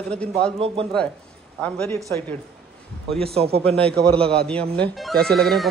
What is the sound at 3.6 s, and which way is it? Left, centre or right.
Speech, centre.